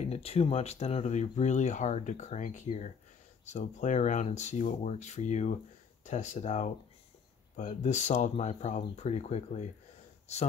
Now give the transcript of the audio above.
It too much, then it'll be really hard to crank here. So play around and see what works for you, test it out. But this solved my problem pretty quickly. Some